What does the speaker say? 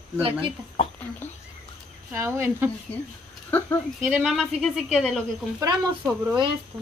Flaquita. Ah, bueno. Mire, mamá, fíjese que de lo que compramos sobró esto.